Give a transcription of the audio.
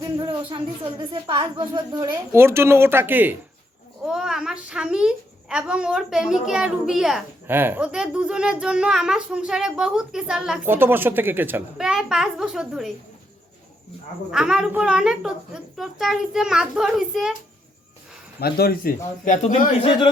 দিন ধরে অশান্তি চলতেছে, 5 বছর ধরে। ওর জন্য ওটা কে? ও আমার স্বামী এবং ওর প্রেমিকা রুবিয়া। হ্যাঁ। ওদের দুজনের জন্য আমার সংসারে বহুত কেচাল লাগছে। কত বছর থেকে কেছাল? প্রায় 5 বছর ধরে। আমার উপর অনেক টর্চার হয়েছে, মারধর হয়েছে। মারধর হয়েছে। এতদিন কিসের জন্য?